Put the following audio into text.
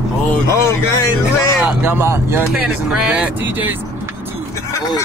Whole gang lit. Got my young niggas in the back. TJ's YouTube.